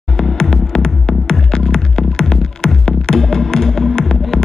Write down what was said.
(no speech)